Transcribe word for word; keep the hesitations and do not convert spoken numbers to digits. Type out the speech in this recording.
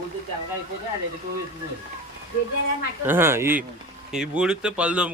తెల్లగా అయిపోతే అది ఎదుటో వేసుకునేది. ఆహా, ఈ ఈ బూడితో పళ్ళు.